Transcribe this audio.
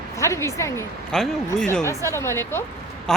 발음 이상해. 아니요, 왜 이상해? السلام عليكم.